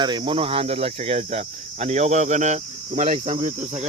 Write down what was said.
आहे, म्हणून हा अंदाज लक्षात घ्यायचा. आणि योगायोगानं तुम्हाला एक सांगू इच्छितो सगळ्या.